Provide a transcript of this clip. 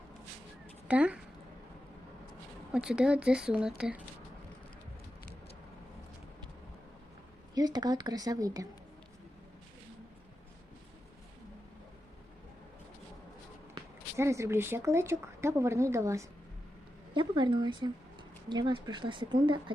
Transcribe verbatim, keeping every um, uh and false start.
Та от сюди от засунути. І ось така от краса вийде. Зараз зроблю ще колечок та повернусь до вас. Я повернулася. Для вас пройшла секунда, а